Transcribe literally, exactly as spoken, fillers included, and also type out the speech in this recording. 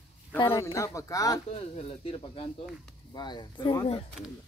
Está más dominado para acá. Entonces se le tira para acá entonces. Vaya. Pero vamos.